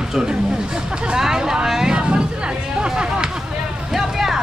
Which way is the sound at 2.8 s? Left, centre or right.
Right.